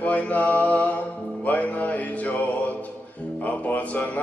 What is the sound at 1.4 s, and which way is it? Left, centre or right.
Mantra, left.